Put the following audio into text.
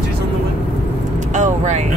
On the way. Oh, right.